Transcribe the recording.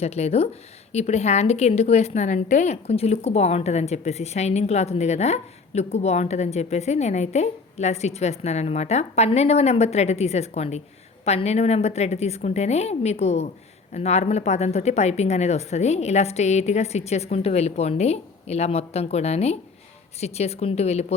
చూపించట్లేదు. ఇప్పుడు హ్యాండ్కి ఎందుకు వేస్తున్నానంటే కొంచెం లుక్ బాగుంటుందని చెప్పేసి, షైనింగ్ క్లాత్ ఉంది కదా, లుక్ బాగుంటుందని చెప్పేసి నేనైతే ఇలా స్టిచ్ వేస్తున్నాను అనమాట. 12వ నెంబర్ థ్రెడ్ తీసేసుకోండి. 12వ నెంబర్ థ్రెడ్ తీసుకుంటేనే మీకు నార్మల్ పాదంతో పైపింగ్ అనేది వస్తుంది. ఇలా స్ట్రైట్గా స్టిచ్ చేసుకుంటూ వెళ్ళిపోండి. ఇలా మొత్తం కూడా స్టిచ్ చేసుకుంటూ వెళ్ళిపో.